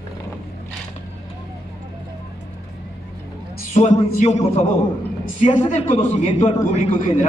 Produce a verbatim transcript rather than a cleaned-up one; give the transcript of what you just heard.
Su atención, por favor. Se hace del conocimiento al público en general.